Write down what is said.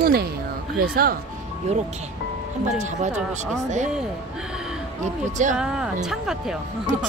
네요. 그래서 요렇게 한번 잡아줘 보시겠어요? 아, 네. 예쁘죠? 예쁘다. 응. 창 같아요. 그쵸?